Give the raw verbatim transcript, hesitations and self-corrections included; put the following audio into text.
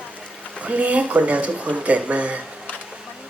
คุณเล็ก คนเราทุกคนเกิดมา